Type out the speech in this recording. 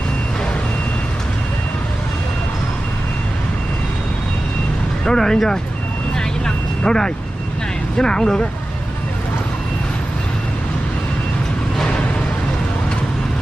Đâu đây anh trai? Đâu đây? Cái nào cũng được á.